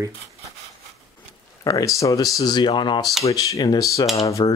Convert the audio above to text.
Alright, so this is the on-off switch in this version.